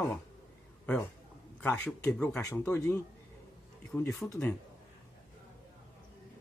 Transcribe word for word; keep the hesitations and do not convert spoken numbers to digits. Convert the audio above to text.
Ó. Olha, ó, o caixão, quebrou o caixão todinho e com o defunto dentro.